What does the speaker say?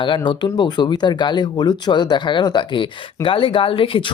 নাগাদ নতুন বউ সবিতার গালে হলুদ ছোঁয়াতে দেখা গেল তাকে। গালে গাল রেখে।